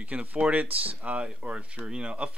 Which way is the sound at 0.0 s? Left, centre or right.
Right.